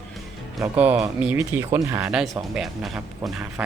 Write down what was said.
เราก็มีวิธีค้นหาได้ 2 แบบนะครับ ค้นหาไฟ